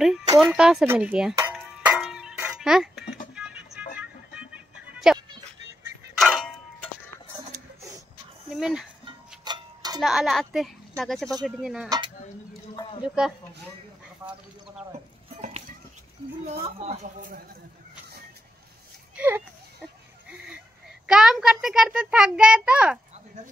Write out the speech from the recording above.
Phone कहाँ से मिल गया? हाँ? Nimin la'a la'a te laga chaba kidinya na. Joka. काम करते करते थक गए तो।